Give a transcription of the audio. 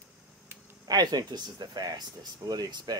I think this is the fastest, but what do you expect?